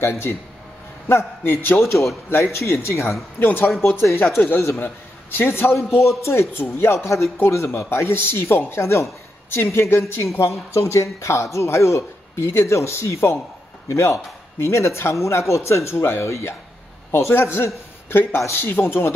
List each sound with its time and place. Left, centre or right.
0.0 s a man's voice: left
1.8 s a man's voice: left
2.2 s a man's voice: left
2.6 s speech: left
3.3 s a man's voice: left
4.0 s speech: left
4.4 s a man's voice: left
10.2 s a man's voice: left